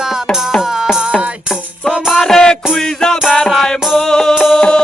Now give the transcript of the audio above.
নাই। তোমারে খুইজা বেড়ায় মো।